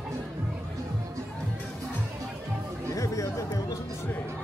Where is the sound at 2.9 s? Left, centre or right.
Left.